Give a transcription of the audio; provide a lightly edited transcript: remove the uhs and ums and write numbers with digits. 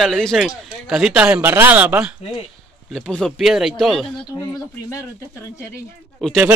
Le dicen casitas embarradas, ¿va? Sí. Le puso piedra y todo. Nosotros fuimos los primeros de esta ranchería. Ustedes.